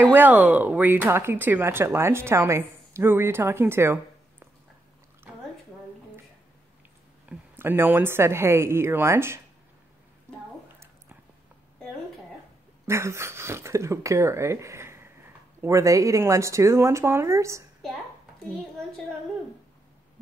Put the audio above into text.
Will, were you talking too much at lunch? Tell me. Who were you talking to? The lunch monitors. And no one said, hey, eat your lunch? No. They don't care. They don't care, eh? Were they eating lunch too, the lunch monitors? Yeah, they eat lunch in our room.